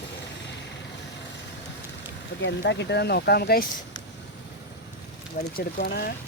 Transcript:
Okay, എന്താ കിട്ടുന്നത് നോക്കാം ഗൈസ്. വലിച്ചെടുക്കുവാണ്.